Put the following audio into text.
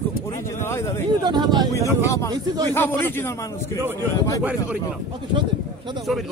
Original either. You don't have We do have, we have original manuscript. Where is the original? Okay, show them. Show them. Show me.